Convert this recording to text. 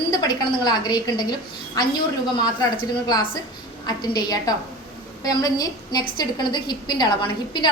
എന്ത് പഠിക്കണം നിങ്ങൾ ആഗ്രഹിക്കുന്നുണ്ടെങ്കിലും 500 രൂപ മാത്രം അടച്ചിട്ട് നിങ്ങൾ ക്ലാസ് അറ്റൻഡ് ചെയ്യുക കേട്ടോ. അപ്പോൾ നമ്മളിനി നെക്സ്റ്റ് എടുക്കുന്നത് ഹിപ്പിന്റെ അളവാണ്. ഹിപ്പിന്റെ.